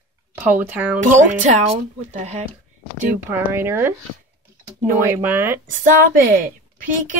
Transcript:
Po-Town. Po-Town? What the heck? Dewpider. Noibat. Stop it. Pika.